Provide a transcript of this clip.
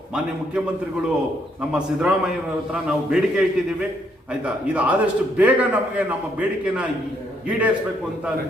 ಮಾನ್ಯ ಮುಖ್ಯಮಂತ್ರಿಗಳು ನಮ್ಮ ಸಿದ್ದರಾಮಯ್ಯನವರ ಹತ್ರ ನಾವು ಬೇಡಿಕೆ ಇಟ್ಟಿದ್ದೀವಿ, ಆಯ್ತಾ? ಇದು ಆದಷ್ಟು ಬೇಗ ನಮಗೆ ನಮ್ಮ ಬೇಡಿಕೆನ ಈಡೇರಿಸಬೇಕು ಅಂತ.